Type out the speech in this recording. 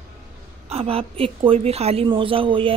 अब आप एक कोई भी खाली मोज़ा हो या